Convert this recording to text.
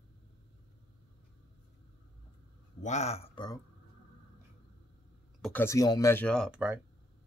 Why, bro? Because he don't measure up, right?